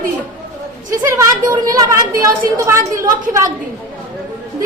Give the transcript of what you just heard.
Shishir Bagdi, Urmila Bagdi, Achinta Bagdi, Lakshmi Bagdi.